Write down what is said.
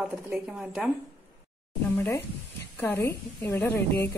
പാത്രത്തിലേക്ക് മാറ്റാം. നമ്മുടെ കറി ഇവിടെ റെഡിയായി.